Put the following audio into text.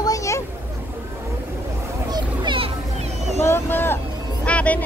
វិញហ៎មើលមើលស្អាតទេ។